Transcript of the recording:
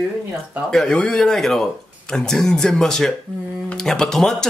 余裕になった？いや、余裕じゃないけど、全然マシ。やっぱ止まっちゃ。